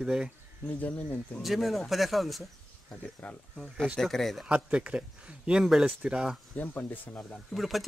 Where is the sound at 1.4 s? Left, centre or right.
Centre.